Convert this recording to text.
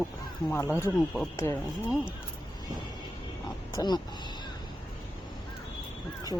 மலரும் போது அத்தனை.